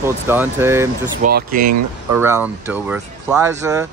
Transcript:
It's Dante. I'm just walking around Dilworth Plaza.